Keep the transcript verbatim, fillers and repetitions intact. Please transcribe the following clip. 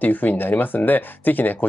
ていう風になりますんで、ぜひね、こ